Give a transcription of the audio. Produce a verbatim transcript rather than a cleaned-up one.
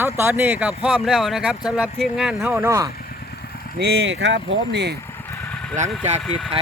เอาตอนนี้ก็พร้อมแล้วนะครับสำหรับทีมงานเฮาเนาะ นี่ครับผมนี่ หลังจากที่ไถ